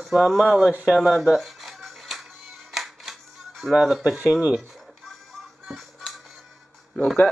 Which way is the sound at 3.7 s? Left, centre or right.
Centre.